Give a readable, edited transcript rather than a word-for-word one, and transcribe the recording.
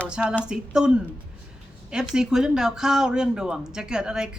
ชาวราศีตุล FC คุยเรื่องดาวเข้าเรื่องดวง จะเกิดอะไร